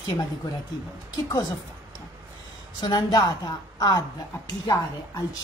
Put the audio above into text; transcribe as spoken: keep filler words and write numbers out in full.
Schema decorativo. Che cosa ho fatto? Sono andata ad applicare al